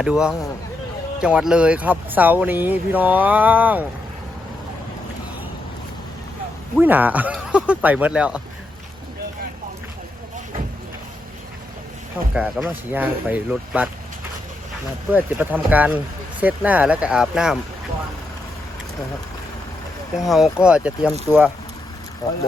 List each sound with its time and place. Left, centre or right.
0.0 s speech: centre
6.7 s speech: centre
12.3 s speech: centre
15.1 s speech: centre
20.1 s speech: centre
22.2 s speech: centre